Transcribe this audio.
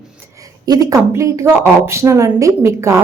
ఇది కంప్లీట్గా ఆప్షనల్ అండి. మీకు.